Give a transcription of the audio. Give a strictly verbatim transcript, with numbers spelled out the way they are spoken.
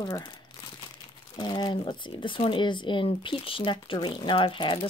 Over. And let's see, this one is in Peach Nectarine. Now I've had this.